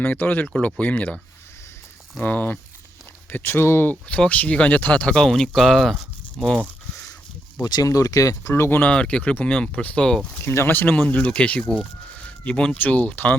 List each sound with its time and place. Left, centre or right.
0.0 s speech: left
2.2 s speech: left
4.3 s speech: left
7.8 s speech: left
8.5 s speech: left
8.8 s speech: centre
10.4 s speech: left
10.7 s speech: left
10.9 s speech: left
12.1 s a sound: centre
12.7 s speech: left